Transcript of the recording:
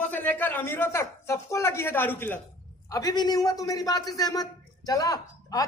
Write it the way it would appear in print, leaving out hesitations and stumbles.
से लेकर अमीरों तक सबको लगी है दारू की लत। अभी भी नहीं हुआ तू मेरी बात से सहमत? चला आज।